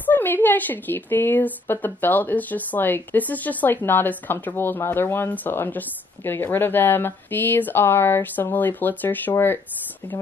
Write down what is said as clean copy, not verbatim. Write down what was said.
Maybe I should keep these, but the belt is just like, this is just like not as comfortable as my other one, so I'm just gonna get rid of them. These are some Lilly Pulitzer shorts. I think I'm